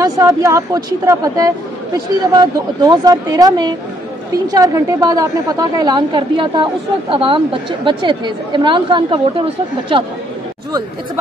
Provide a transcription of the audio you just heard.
साहब, ये आपको अच्छी तरह पता है, पिछली दफ़ा 2013 में 3-4 घंटे बाद आपने फतह का ऐलान कर दिया था। उस वक्त अवाम बच्चे बच्चे थे, इमरान खान का वोटर उस वक्त बच्चा था।